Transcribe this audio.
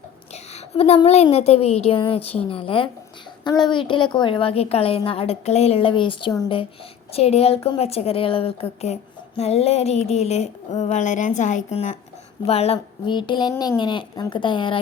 അപ്പോൾ നമ്മൾ ഇന്നത്തെ വീഡിയോ എന്ന് വെച്ച് കഴിഞ്ഞാൽ നമ്മളെ വീട്ടിലൊക്കെ ഒഴിവാക്കി കളയുന്ന അടുക്കളയിലുള്ള വേസ്റ്റ് കൊണ്ട് ചെടികൾക്കും പച്ചക്കറികൾക്കൊക്കെ നല്ല രീതിയിൽ വളരാൻ സഹായിക്കുന്ന വളം വീട്ടിൽ തന്നെ എങ്ങനെ നമുക്ക് തയ്യാറാക്കി.